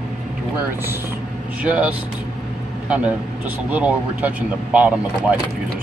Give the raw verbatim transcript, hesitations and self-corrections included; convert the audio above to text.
To where it's just kind of just a little over touching the bottom of the light diffuser.